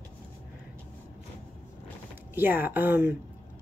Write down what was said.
Yeah.